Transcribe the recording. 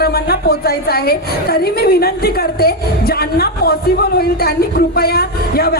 कार्यक्रमांना पोचायचं आहे. तरी मी विनंती करते, ज्यांना पॉसिबल होईल त्यांनी कृपया या.